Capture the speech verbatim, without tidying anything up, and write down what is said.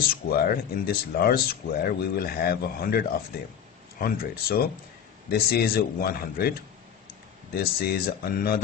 Square, in this large square, we will have a hundred of them, hundred. So this is one hundred, this is another.